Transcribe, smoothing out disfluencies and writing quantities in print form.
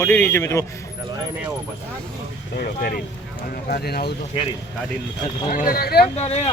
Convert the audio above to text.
મળી રહી છે મિત્રો. ફેરીને કાઢીને.